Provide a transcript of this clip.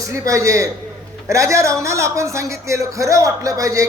दिसली पाहिजे. राजा रावणाला आपण सांगितलेलं खरं वाटलं पाहिजे.